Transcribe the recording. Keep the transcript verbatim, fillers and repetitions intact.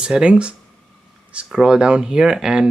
Settings, scroll down here and